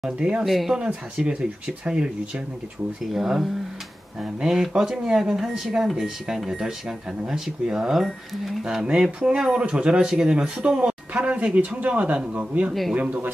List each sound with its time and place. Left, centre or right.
0.0 s speech: centre
0.5 s speech: centre
1.1 s speech: centre